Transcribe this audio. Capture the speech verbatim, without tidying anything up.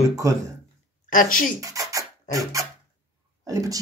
Le code. Hachi. Allez. Allez, petit.